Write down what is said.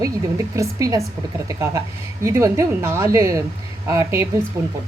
இது வந்து கிறிஸ்பினஸ் கொடுக்கறதுக்காக. இது வந்து 4 டேபிள் ஸ்பூன்.